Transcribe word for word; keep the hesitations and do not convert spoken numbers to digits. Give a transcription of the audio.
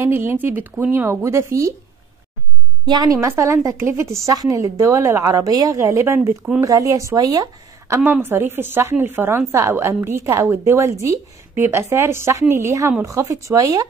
اللي انتي بتكوني موجودة فيه. يعني مثلا تكلفة الشحن للدول العربية غالبا بتكون غالية شوية، اما مصاريف الشحن لفرنسا أو أمريكا أو الدول دي بيبقى سعر الشحن ليها منخفض شوية.